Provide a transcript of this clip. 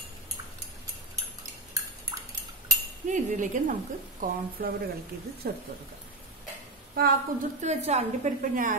ഇനി ഇതിലേക്ക് നമുക്ക് കോൺഫ്ലവർ കലക്കിയത് ചേർത്ത് കൊടുക്കാം. അപ്പോൾ ആ കുതിർത്ത് വെച്ച അണ്ടിപ്പരിപ്പ് ഞാൻ